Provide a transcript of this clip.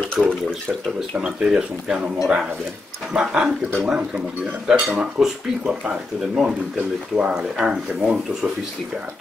Rispetto a questa materia su un piano morale, ma anche per un altro motivo. In realtà c'è una cospicua parte del mondo intellettuale, anche molto sofisticato,